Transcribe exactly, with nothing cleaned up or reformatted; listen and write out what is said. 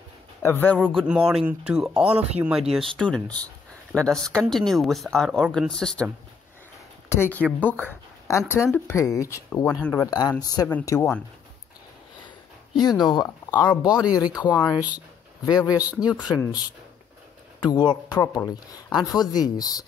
A very good morning to all of you, my dear students. Let us continue with our organ system. Take your book and turn to page one hundred seventy-one. You know, our body requires various nutrients to work properly, and for these,